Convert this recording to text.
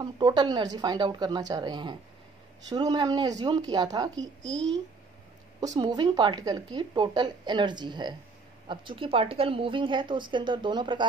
हम total energy find out करना चाह रहे हैं। शुरू में हमने एज्यूम किया था कि E उस मूविंग पार्टिकल की टोटल एनर्जी है। अब चूंकि पार्टिकल मूविंग है तो उसके अंदर दोनों प्रकार।